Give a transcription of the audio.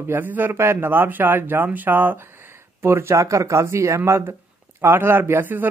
8200 रुपये। नवाब शाह, जाम शाहपुर चाकर, काजी अहमद 8000 8200।